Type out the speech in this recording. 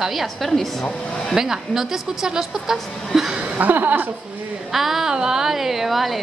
Sabías, Fernis? No. Venga, ¿no te escuchas los podcasts? Ah, eso fue. Ah, vale, vale.